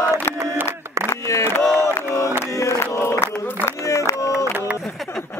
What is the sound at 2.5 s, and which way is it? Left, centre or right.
Chant, left.